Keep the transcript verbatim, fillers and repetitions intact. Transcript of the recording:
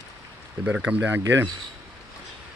They better come down and get him.